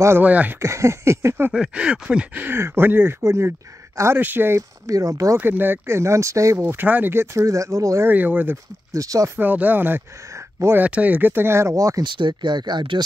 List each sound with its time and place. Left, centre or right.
0.2 s speech: centre
0.6 s speech: right
1.5 s speech: centre; by 4.6 s right
4.6 s speech: right
5.4 s speech: right
6.7 s speech: right
8.1 s speech: right
8.9 s speech: right
9.4 s speech: right
10.3 s a sound: right
10.8 s speech: centre; by 12.0 s right
12.0 s speech: right